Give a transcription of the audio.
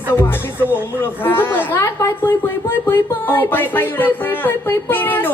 สวัสดิ์พิศวงมึงหรอกค่ะ กูก็เหมือนกันไปไปไปไปไปไป โอ้ไปอยู่แล้วค่ะ ไปไปไป นี่หนู